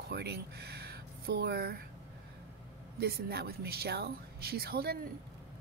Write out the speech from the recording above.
Recording for This and That with Michelle. She's holding.